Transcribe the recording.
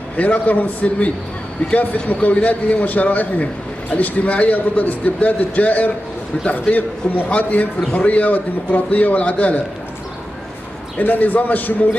حراكهم السلمي بكافة مكوناتهم وشرائحهم الاجتماعية ضد الاستبداد الجائر لتحقيق طموحاتهم في الحرية والديمقراطية والعدالة. إن النظام الشمولي.